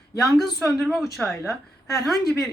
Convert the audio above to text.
Yangın söndürme uçağıyla herhangi bir